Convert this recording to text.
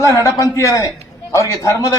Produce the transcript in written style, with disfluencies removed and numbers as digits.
ಎಡಪಂಥೀಯರೇ. ಅವರಿಗೆ ಧರ್ಮದ.